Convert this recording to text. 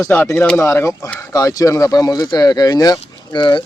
സ്റ്റാർട്ടിങ്ങിലാണ് നാരകം കായ്ച്ചു വരുന്നത്. അപ്പോൾ നമുക്ക് കഴിഞ്ഞ